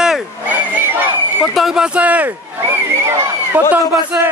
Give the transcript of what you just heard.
Potong Pasir! Potong Pasir!